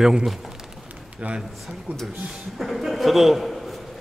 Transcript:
매영로. 야, 사기꾼들. 저도.